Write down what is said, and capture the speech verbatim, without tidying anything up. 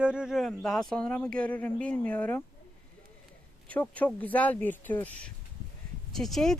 Görürüm, daha sonra mı görürüm bilmiyorum. Çok çok güzel bir tür. Çiçeği.